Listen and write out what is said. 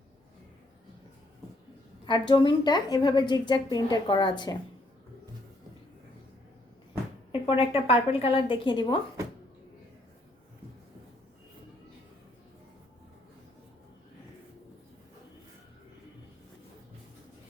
আর জমিনটা এভাবে জিগজ্যাগ প্রিন্টের করা আছে। এরপর একটা পার্পল কালার দেখিয়ে দিব।